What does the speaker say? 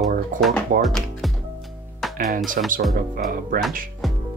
Our cork bark and some sort of branch.